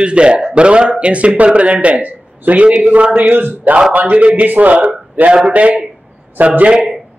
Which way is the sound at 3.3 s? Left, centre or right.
Right.